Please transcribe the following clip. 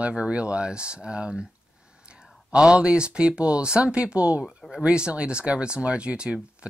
Ever realize. All these people, some people recently discovered some large YouTube